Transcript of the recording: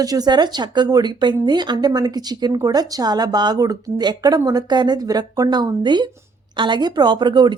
చూసారా, చక్కగా ఉడికిపోయింది. అంటే మనకి చికెన్ కూడా చాలా బాగా ఉడుకుతుంది. ఎక్కడ మునక్కాయ అనేది విరగకుండా ఉంది. అలాగే ప్రాపర్గా.